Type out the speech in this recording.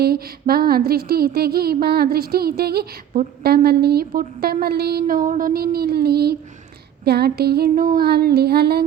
ಬಾ ದೃಷ್ಟಿ ತೆಗಿ, ಬಾ ದೃಷ್ಟಿ ತೆಗಿ, ಪುಟ್ಟ ಮಲ್ಲಿ ಪುಟ್ಟ ಮಲ್ಲಿ ನೋಡು ನೀನಿಲ್ಲಿ. ಪ್ಯಾಟಿ ಹೆಣ್ಣು ಅಲ್ಲಿ.